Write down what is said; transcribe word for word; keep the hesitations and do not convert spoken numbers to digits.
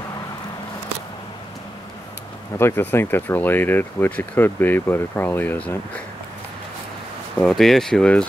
I'd like to think that's related, which it could be, but it probably isn't. But the issue is,